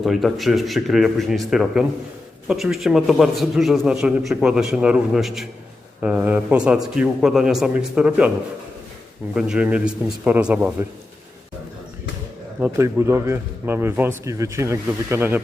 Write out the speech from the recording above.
To i tak przecież przykryje później styropian. Oczywiście ma to bardzo duże znaczenie, przekłada się na równość posadzki i układania samych styropianów. Będziemy mieli z tym sporo zabawy. Na tej budowie mamy wąski wycinek do wykonania.